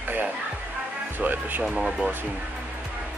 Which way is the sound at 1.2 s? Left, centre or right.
Right.